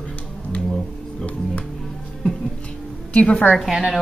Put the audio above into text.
And then we'll go from there. Do you prefer a Canon?